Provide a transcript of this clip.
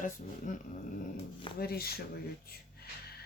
Зараз вирішують.